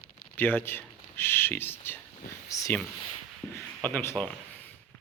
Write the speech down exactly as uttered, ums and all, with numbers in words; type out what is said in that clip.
п'ять, шість, сім. Одним словом.